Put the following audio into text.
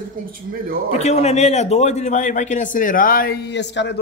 De combustível melhor. Porque o Nenê, ele é doido, ele vai querer acelerar e esse cara é doido.